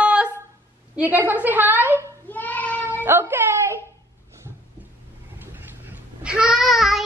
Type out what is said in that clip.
You guys want to say hi? Yes. Okay. Hi.